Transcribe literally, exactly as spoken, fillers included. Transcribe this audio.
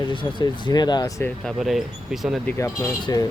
আছে ঝিনাইদহ আছে, তারপরে পিছনের দিকে আপনার হচ্ছে।